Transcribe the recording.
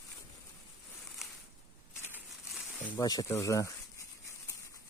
Як бачите, вже.